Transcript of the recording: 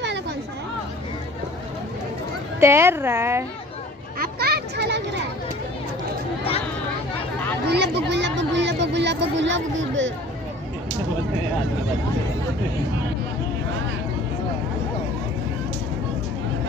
वाला कौन सा है? तैर रहा है। आपका अच्छा लग रहा है। गुलाब गुलाब गुलाब गुलाब गुलाब गुलाब।